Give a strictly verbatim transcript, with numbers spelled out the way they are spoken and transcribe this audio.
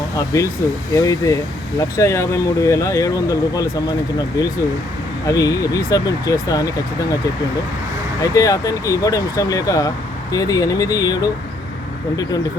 ఆ బిల్స్ ఏవైతే లక్ష యాభై మూడు వేల ఏడు వందల రూపాయలకు సంబంధించిన బిల్స్ అవి రీసబ్మిట్ చేస్తా అని ఖచ్చితంగా చెప్పిండు. అయితే అతనికి ఇవ్వడం ఇష్టం లేక తేదీ ఎనిమిది ఏడు ట్వంటీ ట్వంటీ.